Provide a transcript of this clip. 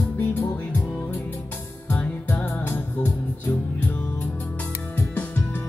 Đi bội hồi, hai ta cùng chung lối.